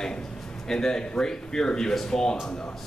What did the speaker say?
Land, and that a great fear of you has fallen on us.